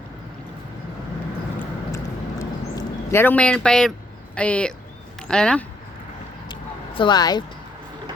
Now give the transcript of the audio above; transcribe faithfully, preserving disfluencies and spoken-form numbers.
เดี๋ยวลงเมนไปไอ อะไรนะ สวาย